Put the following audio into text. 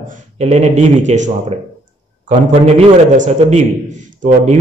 એટલે એને ડીવી કહેશું આપણે. ઘનફળને વી વડે દર્શાવે તો ડીવી. તો ડીવી.